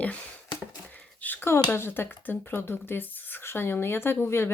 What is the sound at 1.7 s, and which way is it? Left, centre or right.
A woman's voice, left.